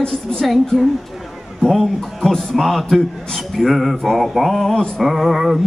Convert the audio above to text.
Z brzękiem. Bąk kosmaty śpiewa basem.